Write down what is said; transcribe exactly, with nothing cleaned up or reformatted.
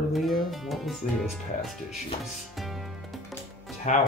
Leo? What was Leo's past issues? Tower.